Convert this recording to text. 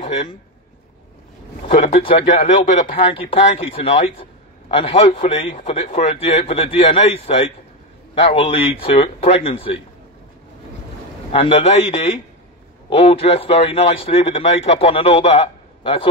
Him to get a little bit of panky panky tonight, and hopefully for the DNA's sake, that will lead to pregnancy. And the lady, all dressed very nicely with the makeup on and all that, that's